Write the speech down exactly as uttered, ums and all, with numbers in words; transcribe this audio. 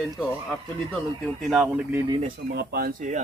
Ito, actually doon, unti-unti na akong naglilinis ng mga pansi. Yan.